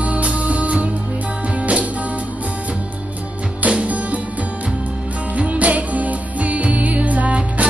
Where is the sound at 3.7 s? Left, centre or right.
Right.